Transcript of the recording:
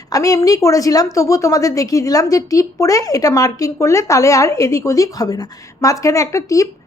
আমি এমনিই করেছিলাম, তবুও তোমাদের দেখিয়ে দিলাম যে টিপ পরে এটা মার্কিং করলে তাহলে আর এদিক ওদিক হবে না। মাঝখানে একটা টিপ।